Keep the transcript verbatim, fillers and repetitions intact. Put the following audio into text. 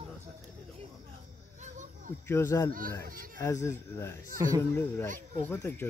Müraciət edirəm hamıya. Bu gözəl ürək, əziz ürək, sevimli ürək o qədər gözəl.